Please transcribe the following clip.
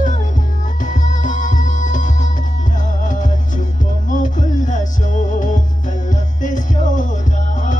ན་ཆུང་བུ་མོ་ཀུན་ལ་ཤོག་ས་ལབ་སྟེ་སྐྱོད་ད།